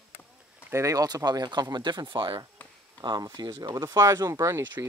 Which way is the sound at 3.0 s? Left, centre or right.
Right.